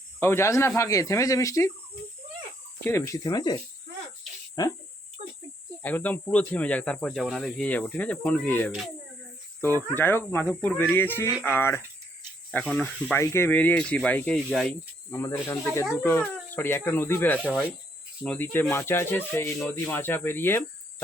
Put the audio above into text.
ও যাস না ফাঁকে, থেমেছে বৃষ্টি? কে রে, বৃষ্টি থেমেছে? হ্যাঁ, একদম পুরো থেমে যাক, তারপর যাবো, নাহলে ভিজে যাবো, ঠিক আছে? ফোন ভিজে যাবে। তো যাই হোক, মাধবপুর বেরিয়েছি আর এখন বাইকে বেরিয়েছি, বাইকেই যাই। আমাদের এখান থেকে দুটো, সরি, একটা নদী বেরাতে হয়, নদীতে মাচা আছে, সেই নদী মাচা পেরিয়ে।